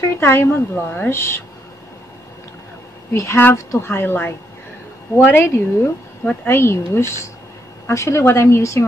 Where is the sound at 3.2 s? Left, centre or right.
Left.